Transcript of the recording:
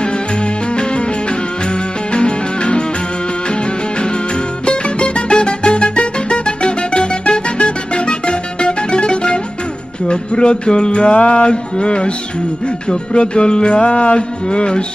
Το πρώτο λάθος σου, το πρώτο λάθος.